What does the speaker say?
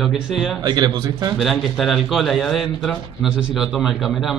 Lo que sea. ¿Ahí que le pusiste? Verán que está el alcohol ahí adentro. No sé si lo toma el cameraman.